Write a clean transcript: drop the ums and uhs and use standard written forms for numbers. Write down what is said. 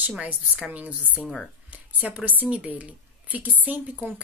Mais dos caminhos do Senhor. Se aproxime dele. Fique sempre com